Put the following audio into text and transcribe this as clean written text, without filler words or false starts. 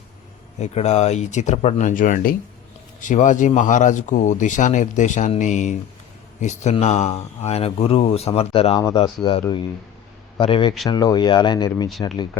ఇక్కడ ఈ చిత్రపటం చూడండి. శివాజీ మహారాజుకు దిశానిర్దేశాన్ని ఇస్తున్న ఆయన గురువు సమర్థ రామదాస్ గారు పర్యవేక్షణలో ఈ ఆలయం నిర్మించినట్లు ఇక్కడ.